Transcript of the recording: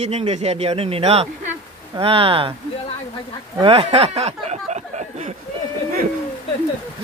ຍັງເຫຼືອແສນດຽວໜຶ່ງນີ້ເນາະ. ເຫຼືອຫຼາຍກວ່າຈັກ.